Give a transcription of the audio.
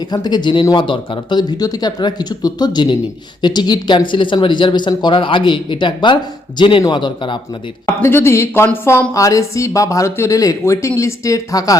এখান থেকে জেনে নেওয়া দরকার। অর্থাৎ ভিডিও থেকে আপনারা কিছু তথ্য জেনে নিন যে টিকিট ক্যান্সেলেশন বা রিজার্ভেশন করার আগে এটা একবার জেনে নেওয়া দরকার আপনাদের। আপনি যদি কনফার্ম আরএসি বা ভারতীয় রেলের ওয়েটিং লিস্টে থাকা